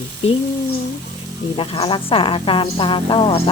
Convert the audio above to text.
ปิ้ง นี่นะคะ รักษาอาการตาต้อตา